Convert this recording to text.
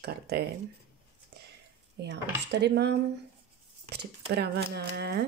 Karty. Já už tady mám připravené.